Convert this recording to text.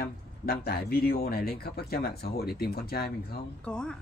Đăng tải video này lên khắp các trang mạng xã hội để tìm con trai mình không? Có ạ.